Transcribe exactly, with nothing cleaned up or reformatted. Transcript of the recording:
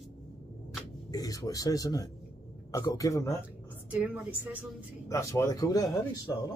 It is what it says, isn't it? I've got to give them that. It's doing what it says on the tin. That's why they called it Heli Style.